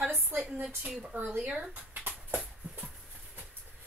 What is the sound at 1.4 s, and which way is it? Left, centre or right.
Speech, centre.